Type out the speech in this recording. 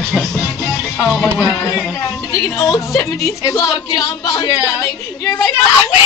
Oh my god. It's like an old 70s club. John Bond's coming. You're right.